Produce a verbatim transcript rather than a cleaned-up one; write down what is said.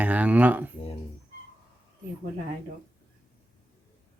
หางเนาะ แม่น เลขบ่หลายดอก